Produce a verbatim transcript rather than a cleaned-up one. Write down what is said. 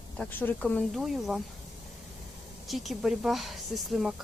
Так що рекомендую вам тільки боротьба зі слимаками.